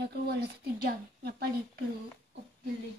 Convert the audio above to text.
Keluar lah 1 jam. Yang paling pro of the.